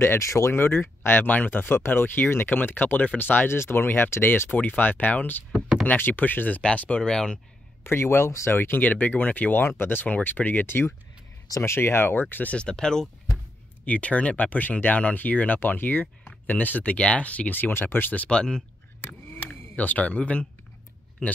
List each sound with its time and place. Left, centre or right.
0.0 s speech: left
0.6 s speech: left
3.4 s speech: left
5.5 s a sound: centre
5.9 s speech: left; by 7.3 s centre
7.8 s speech: left
12.5 s speech: centre
13.8 s speech: left
18.3 s speech: centre
19.0 s a sound: left